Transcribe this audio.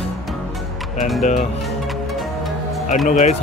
And I don't know guys.